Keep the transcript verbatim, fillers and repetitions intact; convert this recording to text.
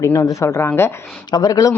அப்படின்னு வந்து சொல்கிறாங்க. அவர்களும்.